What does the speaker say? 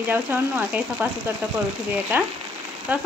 ଯାଉଛନ୍, ନୂଆଖାଇ ସଫାସୁତର ତ କରୁଥିବେ ଏକା। ତ।